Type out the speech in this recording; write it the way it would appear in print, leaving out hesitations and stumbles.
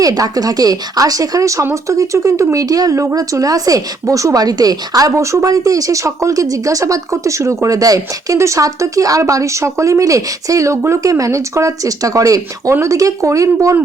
ডাকতে থাকে। আর সেখানে সমস্ত কিছু কিন্তু মিডিয়ার লোকরা চলে আসে বসু বাড়িতে। আর বসু বাড়িতে এসে সকলকে জিজ্ঞাসাবাদ করতে শুরু করে দেয়। কিন্তু সাত্যকি আর বাড়ির সকলে মিলে সেই লোকগুলোকে ম্যানেজ করার চেষ্টা করে। অন্যদিকে করিম বোন।